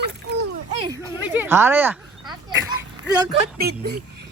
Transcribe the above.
กุ้งเอ้ยไม่ใช่ หาอะไรอ่ะ เกลือก็ติด